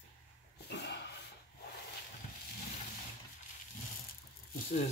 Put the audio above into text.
This is